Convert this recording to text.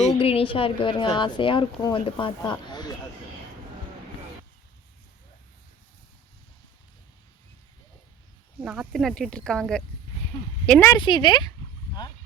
க்ரீனிஷாக இருக்கு பாருங்க, ஆசையாக இருக்கும் வந்து பார்த்தா. நாற்று நட்டுட்டு இருக்காங்க. என்ன அரிசி இது?